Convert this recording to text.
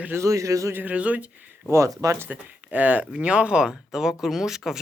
Гризуть, гризуть, гризуть. От, бачите, в нього того кормушка вже.